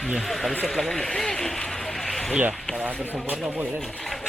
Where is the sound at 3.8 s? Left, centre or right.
Centre.